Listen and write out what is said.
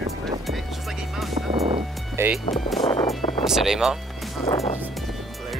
It's just like 8 Mountain. A? You said A Mountain?